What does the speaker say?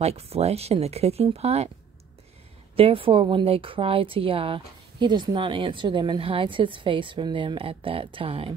Like flesh in the cooking pot? Therefore, when they cry to Yah, he does not answer them and hides his face from them at that time.